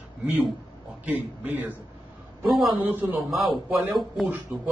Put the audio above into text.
1.000, ok? Beleza. Para um anúncio normal, qual é o custo?